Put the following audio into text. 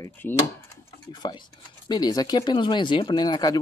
Certinho. E faz. Beleza, aqui é apenas um exemplo, né? Na casa de